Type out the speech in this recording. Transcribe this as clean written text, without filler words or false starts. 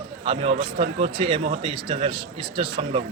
আমি অবস্থান করছি এই মুহূর্তে স্টেজ সংলগ্ন।